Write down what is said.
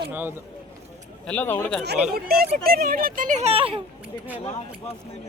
ಹೌದು, ಎಲ್ಲದ ಹುಡುಗ. ಪುಟ್ಟಿ ಪುಟ್ಟಿ ನೋಡ್ಲತ್ತಲ್ಲಿವ.